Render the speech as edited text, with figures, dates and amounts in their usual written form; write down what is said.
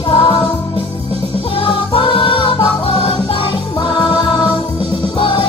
Theo ta bóng ơn cách mạng.